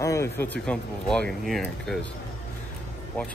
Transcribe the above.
I don't really feel too comfortable vlogging here because watch.